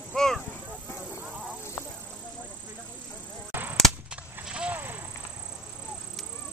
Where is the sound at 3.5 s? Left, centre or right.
Right.